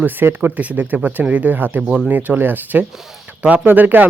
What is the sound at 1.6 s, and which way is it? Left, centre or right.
Speech, right.